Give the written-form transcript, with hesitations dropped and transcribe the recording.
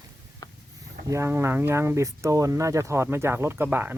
ยางหลังยาง Bridgestone น่าจะถอดมาจากรถกระบะ